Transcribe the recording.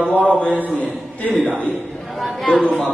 သွားတော့မယ်ဆိုရင်တင်းနေတာလေတို့တို့မှာ။